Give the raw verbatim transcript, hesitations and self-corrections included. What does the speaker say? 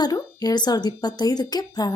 ಎರಡು ಸಾವಿರದ ಇಪ್ಪತ್ತೈದಕ್ಕೆ ಪ್ರಾರಂಭ.